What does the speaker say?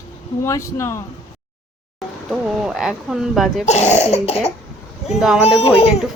ঘুমাস না। তো এখন বাজে 2:45, কিন্তু আমাদের ঘড়িটা একটু।